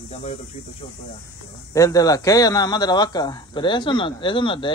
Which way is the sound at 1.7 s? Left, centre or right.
Centre.